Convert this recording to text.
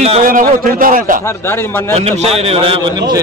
పోయినావు తిడతారంట. ಒಂದ್ ನಿಮಿಷ ಇರಿ ಇವ್ರೆ, ಒಂದ್ ನಿಮಿಷ.